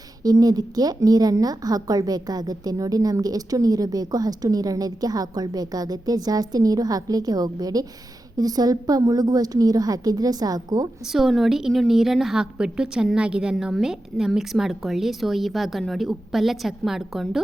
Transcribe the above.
ಇನ್ನು ಇದಕ್ಕೆ ನೀರನ್ನು ಹಾಕ್ಕೊಳ್ಬೇಕಾಗತ್ತೆ. ನೋಡಿ, ನಮಗೆ ಎಷ್ಟು ನೀರು ಬೇಕೋ ಅಷ್ಟು ನೀರನ್ನು ಇದಕ್ಕೆ ಹಾಕ್ಕೊಳ್ಬೇಕಾಗತ್ತೆ. ಜಾಸ್ತಿ ನೀರು ಹಾಕಲಿಕ್ಕೆ ಹೋಗಬೇಡಿ, ಇದು ಸ್ವಲ್ಪ ಮುಳುಗುವಷ್ಟು ನೀರು ಹಾಕಿದರೆ ಸಾಕು. ಸೊ ನೋಡಿ, ಇನ್ನು ನೀರನ್ನು ಹಾಕಿಬಿಟ್ಟು ಚೆನ್ನಾಗಿ ಇದನ್ನೊಮ್ಮೆ ಮಿಕ್ಸ್ ಮಾಡಿಕೊಳ್ಳಿ. ಸೊ ಇವಾಗ ನೋಡಿ, ಉಪ್ಪೆಲ್ಲ ಚೆಕ್ ಮಾಡಿಕೊಂಡು.